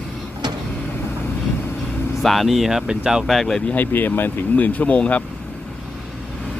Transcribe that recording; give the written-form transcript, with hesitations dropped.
สานี่ครับเป็นเจ้าแรกเลยที่ให้ PM มาถึง10,000ชั่วโมงครับ